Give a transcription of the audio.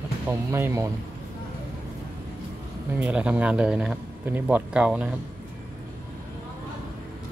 ผมไม่หมุน ไม่มีอะไรทำงานเลยนะครับ ตัวนี้บอร์ดเก่านะครับ